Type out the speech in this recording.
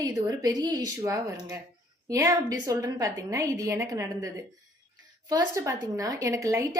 இது ஒரு பெரிய இஷ்யூவா வருங்க. ஏன் அப்படி சொல்றேன்னு பார்த்தீங்கன்னா, இது எனக்கு நடந்தது. ஃபர்ஸ்ட் பார்த்தீங்கன்னா, எனக்கு லைட்டா.